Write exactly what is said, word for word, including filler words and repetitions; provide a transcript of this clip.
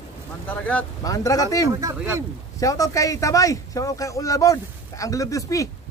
Mandaragat. Mandaragat team. Shout out kay Tabay. Shout out kay Ula Board. Kay Angler D S P.